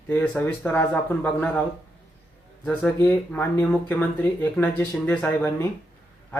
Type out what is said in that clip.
ते सविस्तर आज आपण बघणार आहोत. जसं की माननीय मुख्यमंत्री एकनाथजी शिंदे साहेबांनी.